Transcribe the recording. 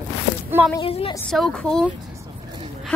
Mommy, isn't it so cool?